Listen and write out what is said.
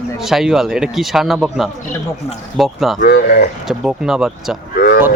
শাহিওয়াল। এটা কি ষাঁড় না বকনা? এটা বকনা। বকনা। আচ্ছা, বকনা বাচ্চা। কত?